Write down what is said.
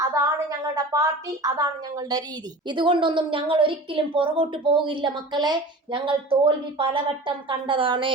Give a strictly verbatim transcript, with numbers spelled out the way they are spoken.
അതാണ് ഞങ്ങളുടെ പാർട്ടി, അതാണ് ഞങ്ങളുടെ രീതി. ഇതുകൊണ്ടൊന്നും ഞങ്ങൾ ഒരിക്കലും പുറകോട്ട് പോകില്ല മക്കളെ. ഞങ്ങൾ തോൽവി പലവട്ടം കണ്ടതാണ്.